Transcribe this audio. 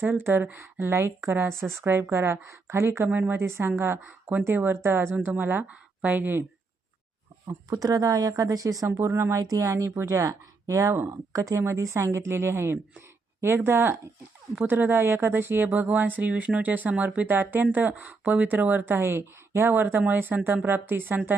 तर लाईक करा, सबस्क्राईब करा. खाली कमेंटमध्ये सांगा कोणते व्रत अजून तुम्हाला पाहिजे. पुत्रदा एकादशी संपूर्ण माहिती आणि पूजा या कथेमध्ये सांगितलेली आहे. एकदा पुत्रदा एकादशी हे भगवान श्री विष्णूचे समर्पित अत्यंत पवित्र व्रत आहे. या व्रतामुळे संतानप्राप्ती, संतान.